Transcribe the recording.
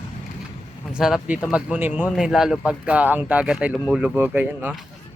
Ang sarap dito magmuni-muni lalo pagka ang dagat ay lumulubog, ayan, no.